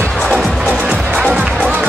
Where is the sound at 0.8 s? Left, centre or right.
Centre.